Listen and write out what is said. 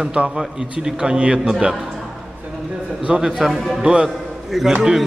Tafa, i cili ka një jetë në det. Zoti Cen, doja një dy.